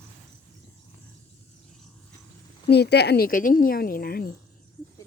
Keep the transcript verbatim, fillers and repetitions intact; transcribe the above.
นี่แต่อันนี้ก็ยังเหี่ยวนี่นะนี่